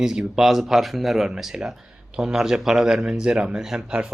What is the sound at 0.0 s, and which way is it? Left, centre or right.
Speech, centre.